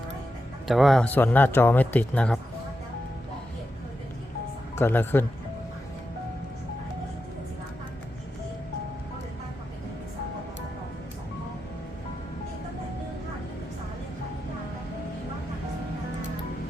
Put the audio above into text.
แต่ว่าส่วนหน้าจอไม่ติดนะครับ เกิดอะไรขึ้น